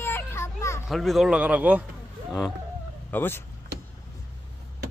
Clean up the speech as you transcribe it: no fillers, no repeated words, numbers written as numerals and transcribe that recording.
할비도 올라가라고? 어. 가보자.